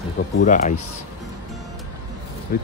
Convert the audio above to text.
देखो पूरा आइस।